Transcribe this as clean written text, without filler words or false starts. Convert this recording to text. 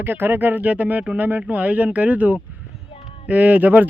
કે ખરેખર જે તમે ટુર્નામેન્ટનું આયોજન કર્યું હતું એ જબરજસ્ત.